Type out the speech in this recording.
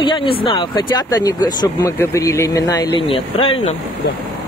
Я не знаю, хотят они, чтобы мы говорили имена или нет, правильно? Да.